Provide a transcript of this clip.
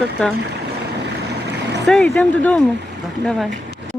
Красота. Все, йдемо додому. Давай.